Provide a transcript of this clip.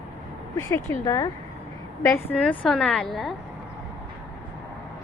Bu şekilde Besni'nin son hali.